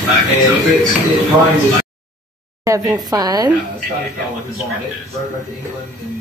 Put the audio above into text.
And it rhymes. Having fun? Scottish fellow who bought it, brought it back to England. And